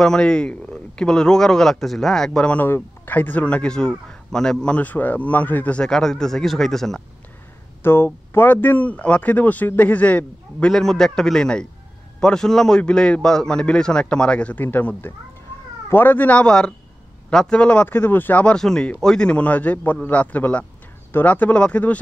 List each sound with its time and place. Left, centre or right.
0.0 s a man's voice: centre
2.5 s speech: left
5.8 s a man's voice: centre
7.8 s speech: left
10.7 s a man's voice: centre
17.9 s a man's voice: left